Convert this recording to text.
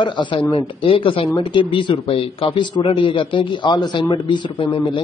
Assignment, एक assignment के 20 रुपए। काफी स्टूडेंट ये कहते हैं कि ऑल असाइनमेंट 20 रुपए में मिलेंगे।